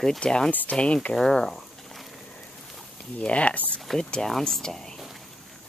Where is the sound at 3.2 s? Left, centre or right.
Left.